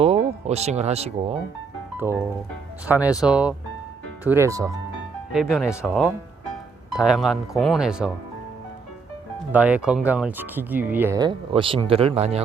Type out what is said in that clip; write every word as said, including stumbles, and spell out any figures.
어싱을 하시고 또 산에서, 들에서, 해변에서, 다양한 공원에서 나의 건강을 지키기 위해 어싱들을 많이 하고.